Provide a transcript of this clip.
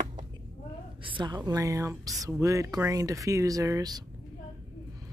Salt lamps, wood grain diffusers.